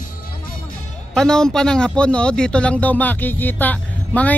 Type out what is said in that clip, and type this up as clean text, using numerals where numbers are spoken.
Panahon pa ng Hapon, no? Dito lang daw makikita. Mga